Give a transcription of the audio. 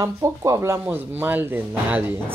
Tampoco hablamos mal de nadie.